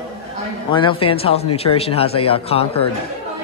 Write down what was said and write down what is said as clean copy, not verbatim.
Well, I know Fans Health Nutrition has a Concord.